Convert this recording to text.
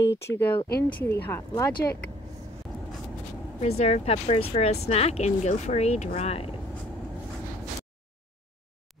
To go into the HotLogic, reserve peppers for a snack, and go for a drive.